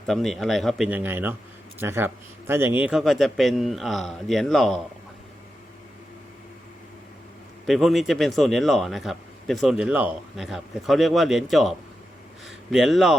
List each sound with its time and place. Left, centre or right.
0.1 s speech: centre
7.7 s speech: centre